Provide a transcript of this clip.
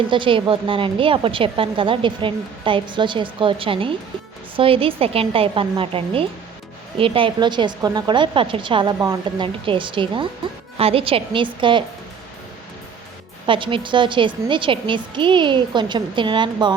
చేయబోతున్నానండి. అప్పుడు చెప్పాను కదా డిఫరెంట్ టైప్స్లో చేసుకోవచ్చని. సో ఇది సెకండ్ టైప్ అనమాట అండి. ఈ టైప్లో చేసుకున్నా కూడా పచ్చడి చాలా బాగుంటుందండి టేస్టీగా. అది చట్నీస్కి పచ్చిమిర్చితో చేసింది చట్నీస్కి కొంచెం తినడానికి.